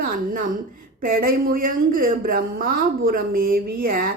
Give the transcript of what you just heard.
அன்னம் பெடைமுயங்கு பிரம்மாபுரம் மேவிய.